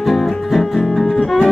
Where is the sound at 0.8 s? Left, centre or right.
Centre.